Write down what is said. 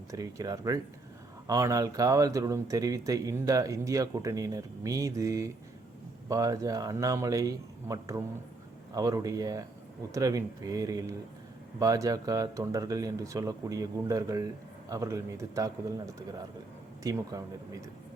தெரிவிக்கிறார்கள். ஆனால் காவல்துறையிடம் தெரிவித்த இந்தியா கூட்டணியினர் மீது பாஜ அண்ணாமலை மற்றும் அவருடைய உத்தரவின் பேரில் பாஜக தொண்டர்கள் என்று சொல்லக்கூடிய குண்டர்கள் அவர்கள் மீது தாக்குதல் நடத்துகிறார்கள், திமுகவினர் மீது.